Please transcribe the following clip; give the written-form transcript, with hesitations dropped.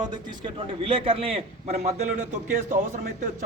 వద్దకు తీసుకేటువంటి విలేకరుని మరి మధ్యలోనే తొక్కేస్తూ అవసరమైతే.